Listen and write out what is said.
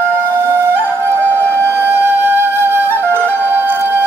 (no speech)